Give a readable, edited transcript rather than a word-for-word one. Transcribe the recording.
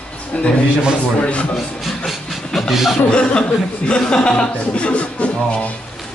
Hindi siya mag-work. Oo.